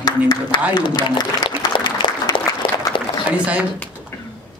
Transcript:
नेमकं काय योगदान आहे. आणि साहेब.